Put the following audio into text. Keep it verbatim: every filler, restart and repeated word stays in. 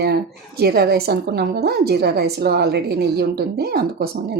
జీరా rice అనుకున్నాం కదా, జీరా రైస్లో ఆల్రెడీ నెయ్యి ఉంటుంది, అందుకోసం నేను.